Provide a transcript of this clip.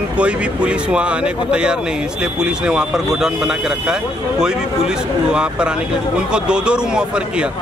कोई भी पुलिस वहाँ आने को तैयार नहीं, इसलिए पुलिस ने वहाँ पर गोडाउन बना के रखा है। कोई भी पुलिस वहाँ पर आने के लिए, उनको दो दो रूम ऑफर किया।